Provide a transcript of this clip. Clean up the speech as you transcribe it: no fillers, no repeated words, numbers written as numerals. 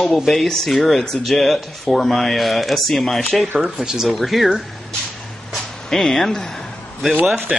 Mobile base here, it's a jet for my SCMI shaper, which is over here, and they left